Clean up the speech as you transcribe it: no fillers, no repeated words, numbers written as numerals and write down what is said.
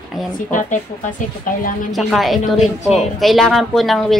Si Ayan po. tatay po kasi po kailangan din po Tsaka ito rin po, kailangan po ng